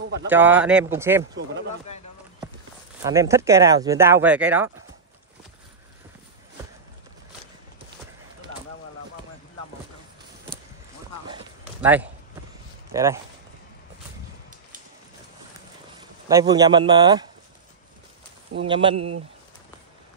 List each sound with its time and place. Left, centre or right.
0.3 s speech: centre
3.0 s speech: centre
11.8 s speech: centre
16.0 s speech: centre
18.6 s speech: centre
18.9 s speech: right